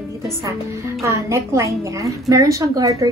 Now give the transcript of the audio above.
Dito sa neckline niya. Meron siyang garter.